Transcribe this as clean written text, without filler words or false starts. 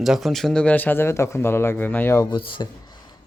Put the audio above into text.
যখন সুন্দর করে সাজাবে তখন ভালো লাগবে, মাইয়াও বুঝছে।